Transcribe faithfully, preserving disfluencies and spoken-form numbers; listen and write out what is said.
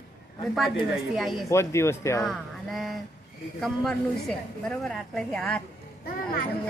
અમે પાંચ દિવસથી આવીએ છીએ. પાંચ દિવસથી આવો. હા, અને કમરનું છે બરોબર, આટલેથી હાથ.